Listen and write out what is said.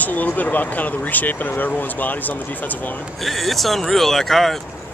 A little bit about kind of the reshaping of everyone's bodies on the defensive line. It's unreal. Like I